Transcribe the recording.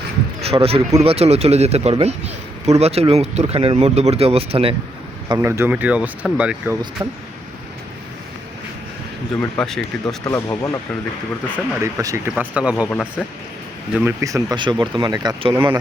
সরাসরি পূর্বাচলও চলে যেতে পারবেন। পূর্বাচল এবং উত্তরখানের মধ্যবর্তী অবস্থানে আপনার জমিটির অবস্থান, বাড়িটির অবস্থান। জমির পাশে একটি দশতলা ভবন আপনারা দেখতে পারতেছেন, আর এই পাশে একটি পাঁচতলা ভবন আছে। জমির পিছন পাশেও বর্তমানে কাজ চলমান।